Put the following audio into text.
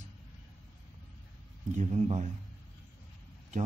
Given by क्या?